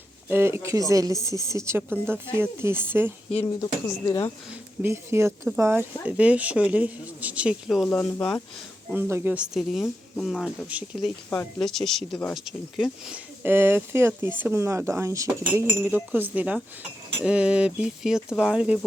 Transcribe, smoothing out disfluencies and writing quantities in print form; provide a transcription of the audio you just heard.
250 cc çapında, fiyatı ise 29 lira bir fiyatı var ve şöyle çiçekli olanı var. Onu da göstereyim. Bunlar da bu şekilde iki farklı çeşidi var çünkü. Fiyatı ise bunlar da aynı şekilde 29 lira bir fiyatı var ve bu.